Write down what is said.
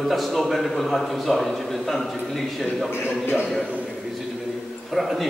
Ta' slogan li kulħadd jużah, jiġifieri tant ġie cliché da f'komijat jgħidu bl-Ingliż, jiġifieri ħraqnieh.